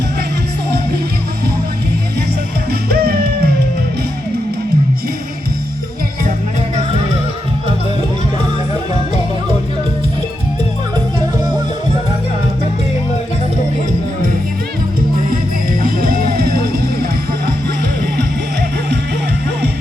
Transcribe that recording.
สำนักงานเกษตรอำเภอเมืองจันทร์นะครับขอขอบพระคุณ นะครับทุกทีมเลยนะครับทุกทีมเลย ที่มีส่วนร่วม